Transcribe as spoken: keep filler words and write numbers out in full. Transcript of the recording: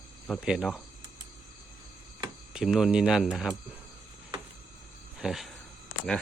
โน้ตเพจเนาะ พิมพ์นู่นนี่นั่นนะครับ ฮะ นะ